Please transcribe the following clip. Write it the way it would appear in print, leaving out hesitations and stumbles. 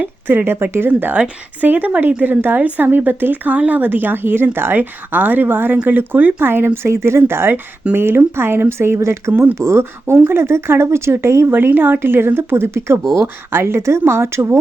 திருடப்பட்டிருந்தால், சேதமடைந்திருந்தால், சமீபத்தில் காலாவதியாகி இருந்தால், 6 வாரங்களுக்குள் பயணம் செய்திருந்தால், மேலும் பயணம் செய்வதற்கு முன்பு உங்களது கடவுச்சீட்டை வெளிநாட்டிலிருந்து புதுப்பிக்கவோ அல்லது மாற்றவோ.